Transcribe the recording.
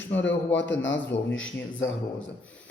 Реагувати на зовнішні загрози.